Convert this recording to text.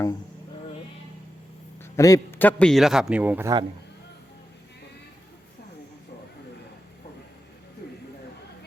อันนี้จักปีแล้วครับนี่องค์พระธาตุนี่